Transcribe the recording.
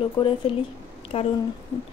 করে ফেলি, কারণ।